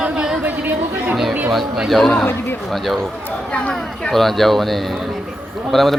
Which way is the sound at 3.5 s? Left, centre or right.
Centre.